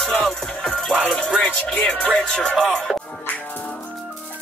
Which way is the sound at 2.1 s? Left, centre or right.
Centre.